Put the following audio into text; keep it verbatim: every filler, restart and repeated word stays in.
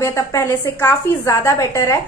तब पहले से काफी ज्यादा बेटर है।